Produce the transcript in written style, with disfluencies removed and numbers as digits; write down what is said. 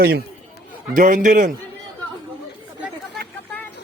Döndürün.